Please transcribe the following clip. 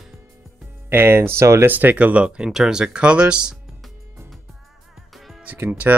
And so let's take a look in terms of colors. As you can tell,